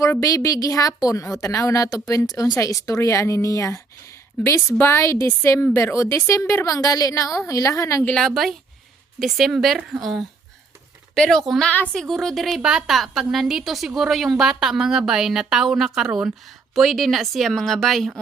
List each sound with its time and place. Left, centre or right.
0.2 s a woman's voice: left
6.7 s a woman's voice: left
8.3 s a woman's voice: centre
11.7 s a woman's voice: centre
11.9 s a woman's voice: centre